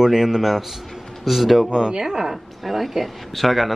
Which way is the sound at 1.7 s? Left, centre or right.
Right.